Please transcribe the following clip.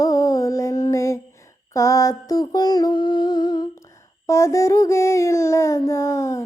പോലെന്നെ കാത്തുകൊള്ളും, പതറുകയില്ല ഞാൻ.